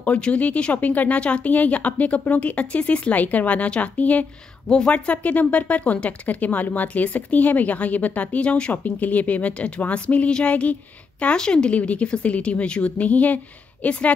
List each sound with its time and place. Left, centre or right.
0.0 s speech: left